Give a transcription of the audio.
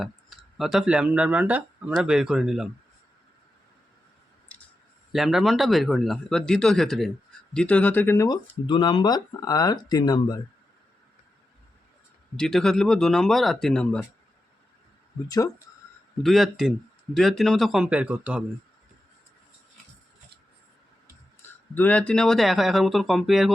অর্থাৎ ল্যামডার মানটা আমরা বের করে নিলাম, ল্যামডার মানটা বের করে নিলাম। এবার দ্বিতীয় ক্ষেত্রে নেব 2 নাম্বার আর 3 নাম্বার। দ্বিতীয় ক্ষেত্রে নেব 2 নাম্বার আর 3 নাম্বার, বুঝছো? 2 আর 3, 2 আর 3-এর মতো কম্পেয়ার করতে হবে। 2 আর 3-এর মধ্যে একের মতন কম্পেয়ার।